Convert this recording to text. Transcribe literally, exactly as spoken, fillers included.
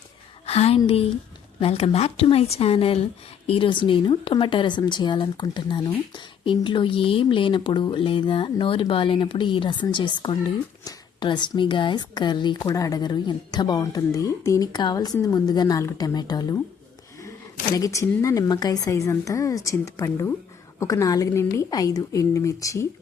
Hi అండి, welcome back to my channel. ఈరోజు నేను టొమాటో రసం చేయాలనుకుంటున్నాను. ఇంట్లో ఏం లేనప్పుడు లేదా నోరు బాగాలేనప్పుడు ఈ రసం చేసుకోండి. Trust me guys, curry కూడా అడగరు, ఎంత బాగుంటుంది. దీనికి కావాల్సింది ముందుగా నాలుగు టమాటాలు, అలాగే చిన్న నిమ్మకాయ సైజ్ అంతా చింతపండు, ఒక నాలుగు నుండి ఐదు ఎండుమిర్చి.